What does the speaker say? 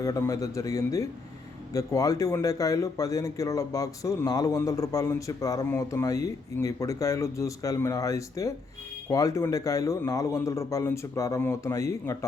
జరగడం అయితే జరిగింది. ఇక క్వాలిటీ ఉండే కాయలు 15 కిలోల బాక్సు 400 రూపాయల నుంచి ప్రారంభమవుతున్నాయి. ఇంక ఈ పొడికాయలు, జ్యూస్ కాయలు మినహాయిస్తే క్వాలిటీ ఉండే కాయలు 400 రూపాయల నుంచి ప్రారంభమవుతున్నాయి. ఇంకా.